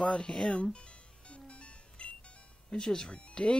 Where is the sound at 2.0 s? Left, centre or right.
Left.